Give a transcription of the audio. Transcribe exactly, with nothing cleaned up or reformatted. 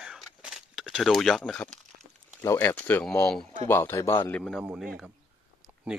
ชะโดยักษ์นะครับ เราแอบเสื่องมองผู้บ่าวไทยบ้านริมแม่น้ำมูลนิดนึงครับ นี่